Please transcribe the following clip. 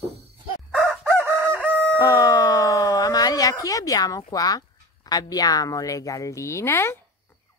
Oh, Amalia, chi abbiamo qua? Abbiamo le galline.